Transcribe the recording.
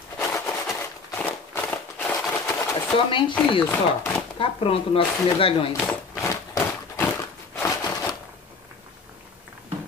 É somente isso, ó. Tá pronto nossos medalhões.